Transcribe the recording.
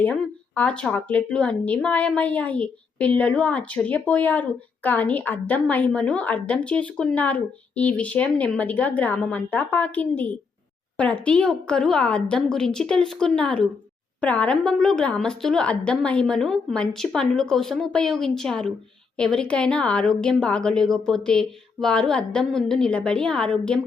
ఉదయం ఆ చాక్లెట్లు అన్నీ మాయమయ్యాయి. పిల్లలు ఆశ్చర్యపోయారు. కానీ అద్దం మహిమను అర్థం చేసుకున్నారు. ఈ విషయం నెమ్మదిగా గ్రామమంతా పాకింది. ప్రతి ఒక్కరూ ఆ అద్దం గురించి తెలుసుకున్నారు. ప్రారంభంలో గ్రామస్తులు అద్దం మహిమను మంచి పనుల కోసం ఉపయోగించారు. ఎవరికైనా ఆరోగ్యం బాగలేకపోతే వారు అద్దం ముందు నిలబడి ఆరోగ్యం.